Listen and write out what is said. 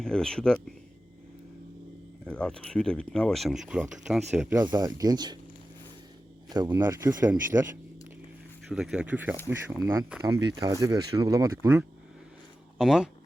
Evet, şurada evet, artık suyu da bitmeye başlamış kuraklıktan sebep. Biraz daha genç. Tabi bunlar küflenmişler. Şuradakiler küf yapmış. Ondan tam bir taze versiyonu bulamadık bunun. Ama